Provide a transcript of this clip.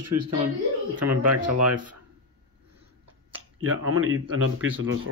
Tree's coming back to life. Yeah, I'm gonna eat another piece of those.